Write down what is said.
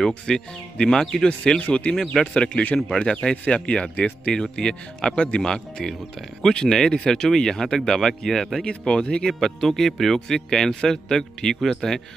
प्रयोग से दिमाग की जो सेल्स होती है में ब्लड सर्कुलेशन बढ़ जाता है, इससे आपकी याददाश्त तेज होती है, आपका दिमाग तेज होता है। कुछ नए रिसर्चों में यहाँ तक दावा किया जाता है कि इस पौधे के पत्तों के प्रयोग से कैंसर तक ठीक हो जाता है।